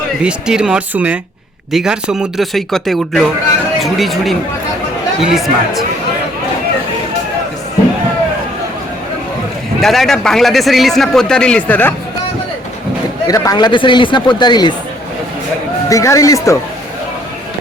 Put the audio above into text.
বৃষ্টির মরশুমে দীঘার সমুদ্র সৈকতে উঠল ঝুড়ি ঝুড়ি ইলিশ মাছ। দাদা, এটা বাংলাদেশের ইলিশ না পদ্মার ইলিশ? দাদা, এটা বাংলাদেশের ইলিশ না পদ্মার ইলিশ? দীঘার ইলিশ তো।